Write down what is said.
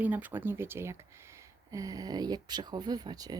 Na przykład nie wiecie, jak przechowywać.